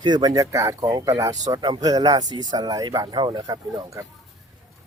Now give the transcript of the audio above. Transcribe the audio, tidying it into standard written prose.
คือบรรยากาศของตลาดสดอำเภอราศีสไลยบ้านเฮานะครับพี่น้องครับ